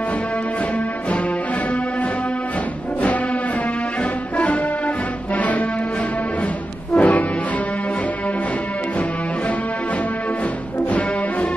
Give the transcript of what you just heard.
(no speech)